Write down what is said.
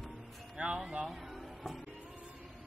你好，早。